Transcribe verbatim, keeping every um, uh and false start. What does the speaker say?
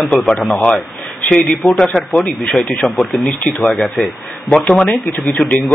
Sample পাঠানো হয়। সেই রিপোর্ট আসার পরই বিষয়টি সম্পর্কে নিশ্চিত হওয়া গেছে। বর্তমানে কিছু কিছু ডেঙ্গু।